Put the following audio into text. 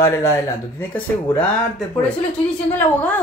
Dar el adelanto. Tienes que asegurarte, pues. Por eso le estoy diciendo al abogado.